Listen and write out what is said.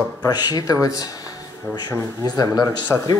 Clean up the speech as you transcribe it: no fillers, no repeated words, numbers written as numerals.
Просчитывать. В общем, не знаю, мы, наверное, часа 3